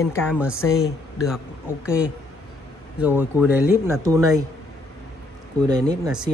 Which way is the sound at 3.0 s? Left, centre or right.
Centre.